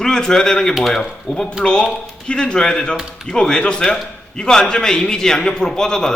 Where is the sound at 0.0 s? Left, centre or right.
Centre.